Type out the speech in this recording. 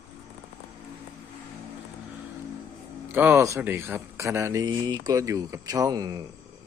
ก็สวัสดีครับ ขณะนี้ก็อยู่กับช่อง